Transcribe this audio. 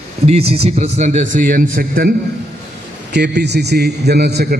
DCC President Shri N Sakthan, KPCC General Secretary.